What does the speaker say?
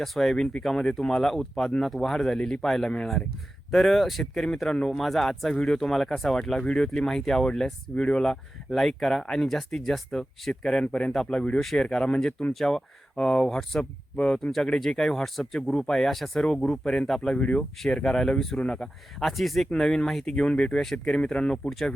Soybean पिकामध्ये तुम्हाला उत्पादनात वाढ झालेली पाहायला मिळणार आहे. तर शेतकरी मित्रांनो, माझा आजचा व्हिडिओ तुम्हाला कसा वाटला? व्हिडिओतली माहिती आवडल्यास व्हिडिओला लाईक करा आणि जास्तीत जास्त शेतकऱ्यांपर्यंत आपला व्हिडिओ शेअर करा. म्हणजे तुमच्या व्हॉट्सअप, तुमच्याकडे जे काही व्हॉट्सअपचे ग्रुप आहे, अशा सर्व ग्रुपपर्यंत आपला व्हिडिओ शेअर करायला विसरू नका. अशीच एक नवीन माहिती घेऊन भेटूया शेतकरी मित्रांनो पुढच्या.